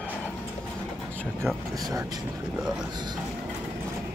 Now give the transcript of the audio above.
Check out this action figures.